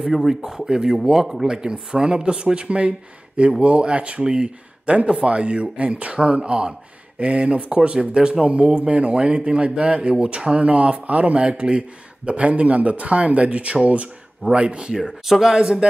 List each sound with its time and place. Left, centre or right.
0.0 s speech: centre
15.0 s speech: centre
15.5 s speech: centre